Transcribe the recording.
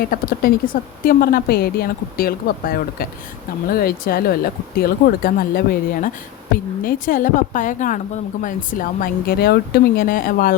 കേട്ടപ്പോൾ തൊട്ട് എനിക്ക് സത്യം പറഞ്ഞാൽ പേടിയാണ് കുട്ടികൾക്ക് പപ്പായ കൊടുക്കാൻ. നമ്മൾ കഴിച്ചാലും അല്ല, കുട്ടികൾക്ക് കൊടുക്കാൻ നല്ല പേടിയാണ്. പിന്നെ ചില പപ്പായ കാണുമ്പോൾ നമുക്ക് മനസ്സിലാവും ഭയങ്കരമായിട്ടും ഇങ്ങനെ.